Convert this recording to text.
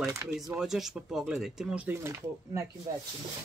Je proizvođač, pa pogledajte, možda ima i po nekim većim.